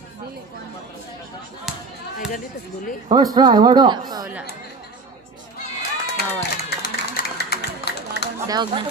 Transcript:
Ay, ganito sa guli. First try, Wardox. Wala pa, wala. Bawal. Dawag na.